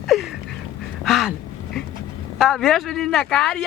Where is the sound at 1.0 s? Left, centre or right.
Centre.